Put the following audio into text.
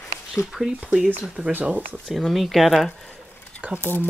Actually pretty pleased with the results. Let's see, let me get a couple